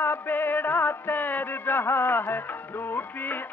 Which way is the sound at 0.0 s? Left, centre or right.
Left.